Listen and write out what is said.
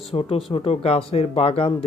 ছোট ছোট গাছের বাগান।